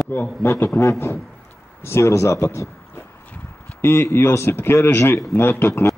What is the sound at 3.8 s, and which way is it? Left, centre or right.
A man's voice, left.